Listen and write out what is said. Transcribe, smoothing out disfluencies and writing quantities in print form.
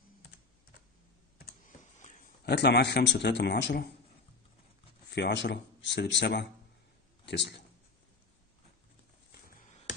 هيطلع معاك 5.3 في 10 سالب 7 تسلا.